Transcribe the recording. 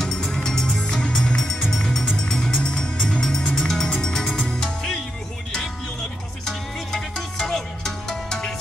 天衣無縫に塩ビをなびかせ、疾風高く空を行く。